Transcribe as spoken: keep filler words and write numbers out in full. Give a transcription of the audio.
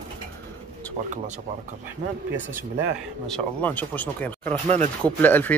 تبارك الله تبارك الرحمن، بياسات ملاح ما شاء الله. نشوفوا شنو كاين الرحمن. هاد الكوبلا.